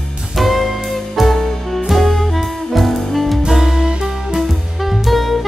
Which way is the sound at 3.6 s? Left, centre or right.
Centre.